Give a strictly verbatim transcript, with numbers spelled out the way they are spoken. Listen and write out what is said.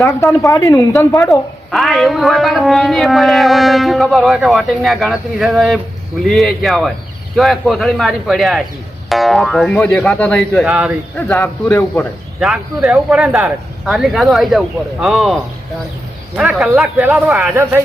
જાગતાને પાડી ને ઊંઘતાને પાડો. હા, એવું હોય, પાછું પીને પડ્યા હોય તો શું ખબર હોય કે વોટિંગ ના ગણતરી છે તો એ ભૂલી ગયા હોય. જો એ કોથળી મારી પડ્યા હશે. આ ભવમાં દેખાતા નહીં ચોય. તારી. એ જાગતું રહેવું પડે. જાગતું રહેવું પડે ને તારે. આટલી ખાધો આવી જવું પડે. હા, અરે કલાક પહેલા તો હાજર થઈ.